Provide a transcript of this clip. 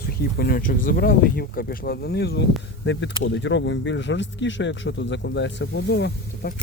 Сухий пеньочок забрали, гілка пішла донизу, не підходить. Робимо більш жорсткіше, якщо тут закладається плодова, то так.